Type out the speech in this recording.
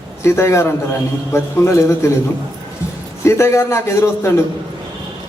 సీతయ్య గారు అంటారు ఆయన, బతికుండో లేదో తెలియదు. సీతయ్య గారు నాకు ఎదురు వస్తాడు.